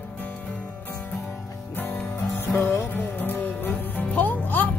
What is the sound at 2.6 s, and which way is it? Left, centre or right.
Music, left.